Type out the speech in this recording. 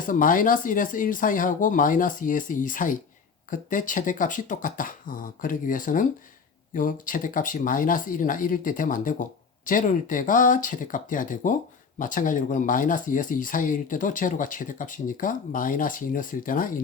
그래서 마이너스 1에서 1 사이하고 마이너스 2에서 2 사이, 그때 최대값이 똑같다. 그러기 위해서는 요 최대값이 마이너스 1이나 1일 때 되면 안 되고 제로일 때가 최대값 돼야 되고, 마찬가지로 그럼 마이너스 2에서 2 사이일 때도 제로가 최대값이니까 마이너스 2 넣었을 때나 2.